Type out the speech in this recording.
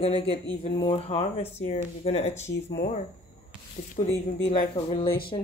You're going to get even more harvest here. You're going to achieve more. This could even be like a relationship.